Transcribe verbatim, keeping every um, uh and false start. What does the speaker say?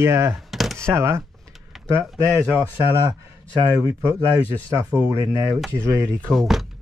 Uh, cellar, but there's our cellar. So we put loads of stuff all in there, which is really cool.